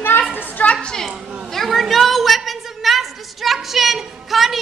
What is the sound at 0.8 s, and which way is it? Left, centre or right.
Speech, centre.